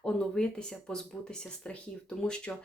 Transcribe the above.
оновитися, позбутися страхів, тому що.